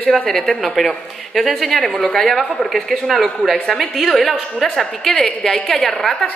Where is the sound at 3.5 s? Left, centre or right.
Centre.